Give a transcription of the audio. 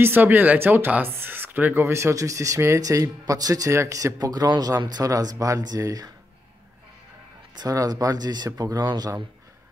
I sobie leciał czas, z którego wy się oczywiście śmiejecie i patrzycie, jak się pogrążam coraz bardziej. Coraz bardziej się pogrążam.